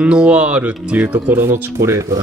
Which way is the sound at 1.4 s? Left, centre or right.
Right.